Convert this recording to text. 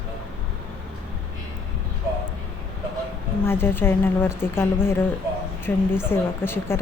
माझ्या चॅनलवरती कालभैरव चंडी सेवा कशी.